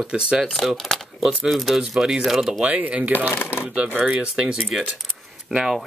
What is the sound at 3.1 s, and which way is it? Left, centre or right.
Speech, left.